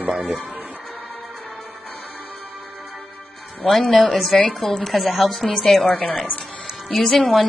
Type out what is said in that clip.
Binder. OneNote is very cool because it helps me stay organized. Using